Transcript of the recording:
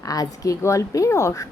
আজকে গল্পের।